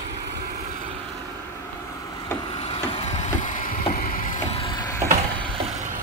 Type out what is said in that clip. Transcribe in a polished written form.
(no speech)